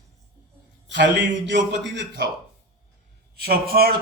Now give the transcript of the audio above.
ખાલી ઉદ્યોગપતિ નથી થવા, સફળ.